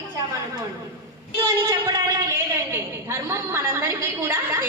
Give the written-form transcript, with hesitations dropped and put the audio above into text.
ఇచ్చామనుకోండి అని చెప్పడానికి లేదండి. ధర్మం మనందరికీ కూడా.